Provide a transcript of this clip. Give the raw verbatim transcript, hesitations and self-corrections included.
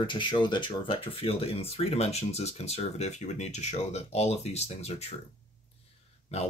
To show that your vector field in three dimensions is conservative, you would need to show that all of these things are true. Now,